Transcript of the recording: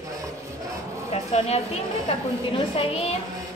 Que soni el timbre i que continuï seguint.